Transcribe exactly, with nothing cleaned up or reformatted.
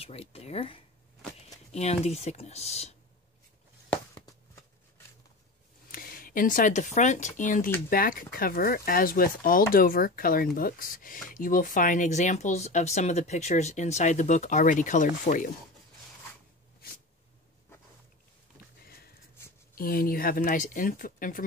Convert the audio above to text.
Right there, and the thickness. Inside the front and the back cover, as with all Dover coloring books, you will find examples of some of the pictures inside the book already colored for you. And you have a nice inf- information.